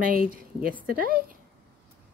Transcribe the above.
Made yesterday.